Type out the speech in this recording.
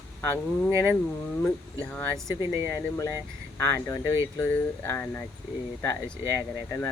അങ്ങനെ നിന്ന് ലാസ്റ്റ് പിന്നെ ഞാൻ നമ്മളെ ആൻറ്റോന്റെ വീട്ടിലൊരു ശേഖരേട്ടൻ.